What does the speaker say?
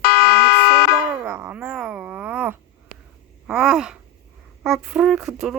아니, 출발을 왜 안 해요? 브레이크 누르.